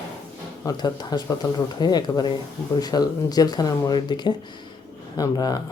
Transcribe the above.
অর্থাৎ হাসপাতাল রোড হয়ে একেবারে বরিশাল জেলখানার মোড়ের দিকে আমরা।